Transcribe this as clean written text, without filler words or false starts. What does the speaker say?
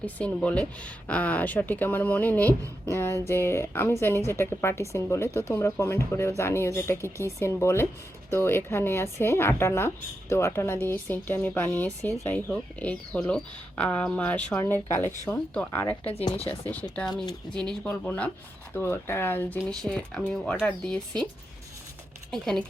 Scene বলে, সঠিক আমার মনে নেই, যে আমি জানি যেটাকে পার্টিসিন বলে। তো তোমরা কমেন্ট করেও জানিও যেটাকে কী সিন বলে। তো এখানে আছে আটানা, তো আটানা দিয়ে সিনটা আমি বানিয়েছি। যাই হোক, এই হলো আমার স্বর্ণের কালেকশন। তো আর একটা জিনিস আছে, সেটা আমি জিনিস বলবো না, তো একটা জিনিসে আমি অর্ডার দিয়েছি এখানে।